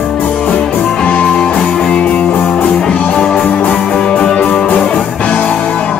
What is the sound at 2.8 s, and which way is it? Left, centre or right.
Music, left.